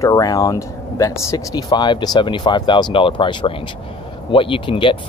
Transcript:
Around that $65,000 to $75,000 price range. What you can get